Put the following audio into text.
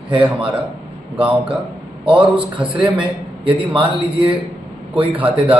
है हमारा गांव का, और उस खसरे में यदि मान लीजिए कोई खातेदार।